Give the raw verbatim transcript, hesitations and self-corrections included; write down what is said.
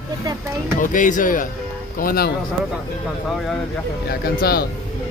Ok, oiga, ¿cómo andamos? Cansado ya del viaje. Ya cansado.